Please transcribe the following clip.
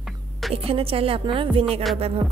এখানে চাইলে আপনারা ভিনেগারও ব্যবহার।